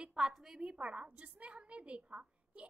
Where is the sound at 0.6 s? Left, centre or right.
Right.